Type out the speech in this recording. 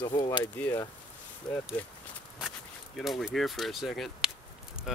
The whole idea. I have to get over here for a second.